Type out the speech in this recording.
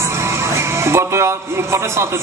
Kuba to já 50.